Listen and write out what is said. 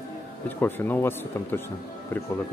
Пить кофе, но у вас все там точно приколы.